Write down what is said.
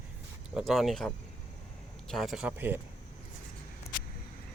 แล้วก็นี่ครับ ชาย scuff plate.